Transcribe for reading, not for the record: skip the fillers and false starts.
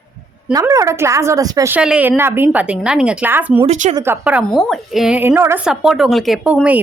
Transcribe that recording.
நம்மளோட கிளாஸோட ஸ்பெஷலே என்ன அப்படின்னு பார்த்தீங்கன்னா, நீங்கள் கிளாஸ் முடிச்சதுக்கப்புறமும் என்னோட சப்போர்ட் உங்களுக்கு எப்போவுமே.